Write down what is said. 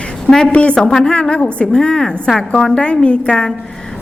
ในปี 2565 สหกรณ์ได้มีการ